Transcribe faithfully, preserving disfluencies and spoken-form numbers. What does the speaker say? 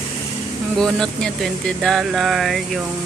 Ang bunot niya twenty dollars. Yung